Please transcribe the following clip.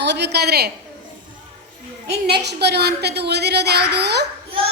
ಓದ್ಬೇಕಾದ್ರೆ. ಇನ್ನು ನೆಕ್ಸ್ಟ್ ಬರುವಂಥದ್ದು ಉಳಿದಿರೋದು ಯಾವುದು?